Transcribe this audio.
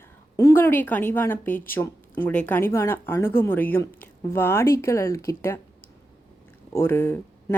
உங்களுடைய கனிவான பேச்சும் உங்களுடைய கனிவான அணுகுமுறையும் வாடிக்கையாளர்கிட்ட ஒரு